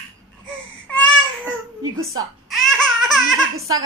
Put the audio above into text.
ये गुस्सा, मुझे गुस्सा।